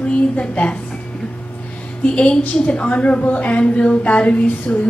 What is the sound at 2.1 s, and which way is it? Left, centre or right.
A woman's voice, left.